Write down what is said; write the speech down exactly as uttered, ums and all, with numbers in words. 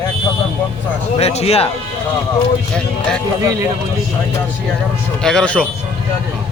এক হাজার পঞ্চাশ। ঠিয়া। এক হাজার পঞ্চাশ, ষাট, আশি, এগারোশো। এগারোশো।